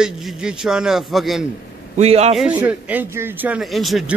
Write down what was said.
You're trying to fucking We offering. You're trying to introduce.